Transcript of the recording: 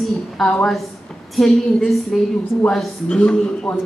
I was telling this lady who was leaning on.